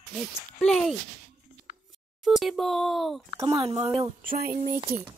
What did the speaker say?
Let's play! Football! Come on, Mario, try and make it.